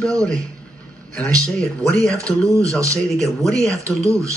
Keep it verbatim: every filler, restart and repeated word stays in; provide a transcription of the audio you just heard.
And I say it, what do you have to lose? I'll say it again. What do you have to lose?